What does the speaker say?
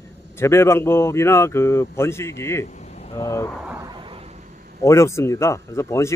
재배 방법이나 그 번식이 어렵습니다. 그래서 번식.